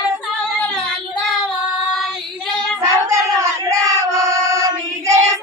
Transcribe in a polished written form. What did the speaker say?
సౌదర వల్లుడావో విజయ.